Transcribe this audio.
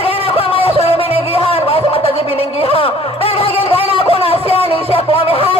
गायना को माया सोयो बिनेगी हान वास माताजी बिनेगी हा। बेगा गेल गायना को नासिया निशिया कोमी।